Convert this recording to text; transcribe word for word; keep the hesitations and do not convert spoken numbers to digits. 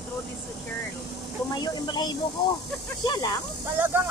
Truly a girl. Tumayo yung balahibo ko. Siya lang? Talagang.